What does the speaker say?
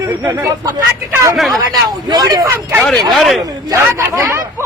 இப்ப காட்டுட்டா அவனை யூனிஃபார்ம். யாரு? யாரு? ஜாக்கிரதை.